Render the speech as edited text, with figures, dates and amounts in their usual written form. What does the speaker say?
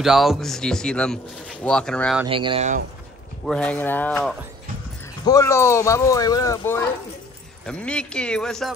Dogs, do you see them walking around, hanging out? We're hanging out. Polo, my boy, what up, boy? Mickey, what's up?